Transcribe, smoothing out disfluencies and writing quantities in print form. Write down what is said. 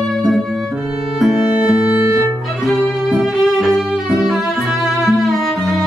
(no speech)